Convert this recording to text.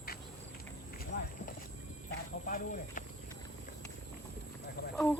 เขาปลาดูเนี่ย โอ้